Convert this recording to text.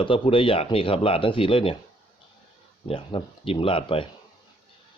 แต่ผู้ใดอยากนี่ครับราดจังซี่เลยเนี่ย น้ำจิ้มราดไป